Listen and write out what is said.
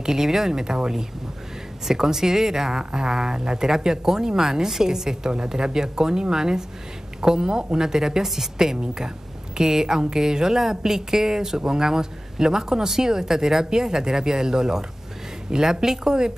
Equilibrio del metabolismo. Se considera a la terapia con imanes, que es esto, la terapia con imanes, como una terapia sistémica, que aunque yo la aplique, supongamos, lo más conocido de esta terapia es la terapia del dolor. Y la aplico de